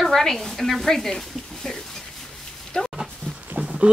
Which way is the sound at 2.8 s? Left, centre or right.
Left.